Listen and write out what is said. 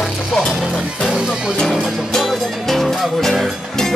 Forró, bota de força, por isso, mas só fora, vamos chamar mulher.